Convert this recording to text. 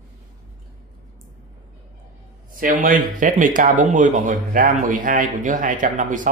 Xiaomi Redmi K40 mọi người, RAM 12 bộ nhớ 256.